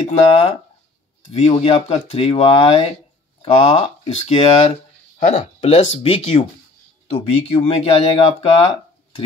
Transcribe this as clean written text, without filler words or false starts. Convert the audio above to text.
कितना, v हो गया आपका 3y का स्क्वायर, है ना, plus B cube, तो बी क्यूब में क्या आ जाएगा आपका?